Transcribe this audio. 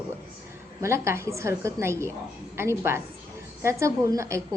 मला काहीच हरकत नाहीये. आणि बास. त्याचं बोलणं ऐकून.